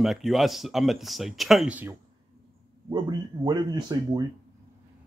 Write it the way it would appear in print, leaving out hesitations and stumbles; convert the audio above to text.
Smack you. I meant to say chase you. Whatever you say, boy.